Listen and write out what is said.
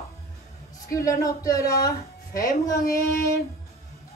Skuldrene opp døra 5 ganger.